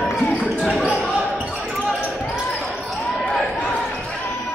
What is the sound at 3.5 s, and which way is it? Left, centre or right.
Basketball bounce, left.